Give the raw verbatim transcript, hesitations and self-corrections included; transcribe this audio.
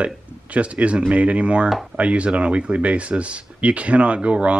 That just isn't made anymore. I use it on a weekly basis. You cannot go wrong.